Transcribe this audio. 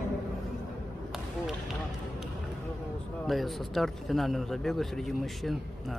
Дается старт финальному забегу среди мужчин на